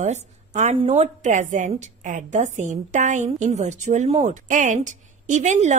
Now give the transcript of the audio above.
Are not present at the same time in virtual mode, and even